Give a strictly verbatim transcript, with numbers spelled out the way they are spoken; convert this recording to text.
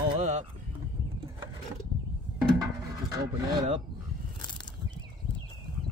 All up. Just open that up.